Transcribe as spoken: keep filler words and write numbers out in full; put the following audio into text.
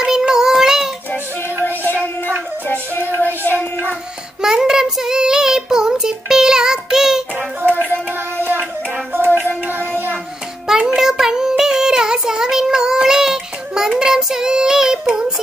മോളെ മന്ത്രം ചൊല്ലി പൂഞ്ചിപ്പിലാക്കി. പണ്ടു പണ്ടേ രാജാവിൻ മോളെ മന്ത്രം ചൊല്ലി.